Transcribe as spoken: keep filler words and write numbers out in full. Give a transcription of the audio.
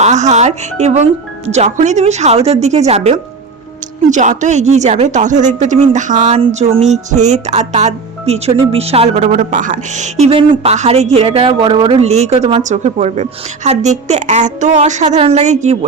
পাহাড়। এবং যখনই তুমি সাউথের দিকে যাবে, যত এগিয়ে যাবে তত দেখবে তুমি ধান জমি, ক্ষেত, আর তার পিছনে বিশাল বড় বড় পাহাড়। ইভেন পাহাড়ে ঘেরা ঘেরা বড় বড় লেকও তোমার চোখে পড়বে। আর দেখতে এত অসাধারণ লাগে কি বল।